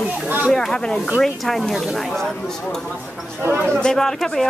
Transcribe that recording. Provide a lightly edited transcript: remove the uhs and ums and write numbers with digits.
We are having a great time here tonight. They bought a couple of